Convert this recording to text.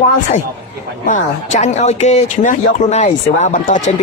វល់ទេ បាទ ចាញ់ឲ្យគេឈ្នះយកខ្លួនឯង។ សេវាបន្តចេញ។